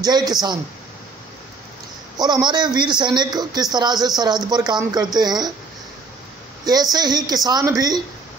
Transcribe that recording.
जय किसान। और हमारे वीर सैनिक किस तरह से सरहद पर काम करते हैं, ऐसे ही किसान भी।